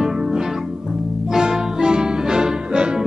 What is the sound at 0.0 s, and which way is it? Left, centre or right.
Music, centre.